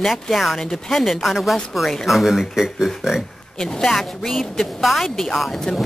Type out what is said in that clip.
Neck down and dependent on a respirator. I'm going to kick this thing. In fact, Reeve defied the odds and